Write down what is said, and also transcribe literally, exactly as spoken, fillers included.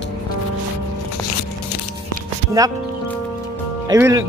Hinak, I will.